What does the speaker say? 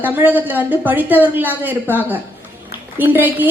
தமிழகத்துல வந்து படித்தவர்களாக இருப்பாங்க. இன்றைக்கு.